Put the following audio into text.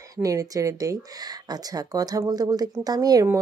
নেড়ে চেড়ে দেই। আচ্ছা, কথা বলতে বলতে কিন্তু আমি এর